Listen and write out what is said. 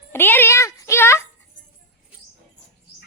Riya, Riya, ego.